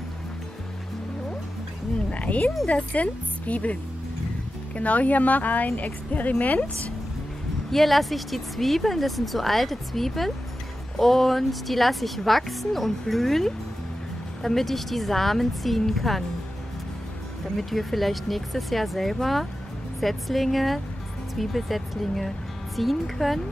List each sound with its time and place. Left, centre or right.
2.0 s a woman's voice: left
4.7 s a woman's voice: left
7.7 s speech: centre
17.6 s speech: centre